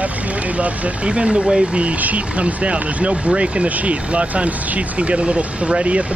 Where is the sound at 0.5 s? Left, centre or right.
Right.